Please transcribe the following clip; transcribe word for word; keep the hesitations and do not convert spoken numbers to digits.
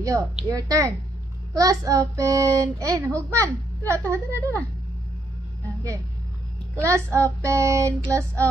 Yo, your turn. Close, open, and hugman. Tara, tara, tara, tara. Okay. Close, open, close, open.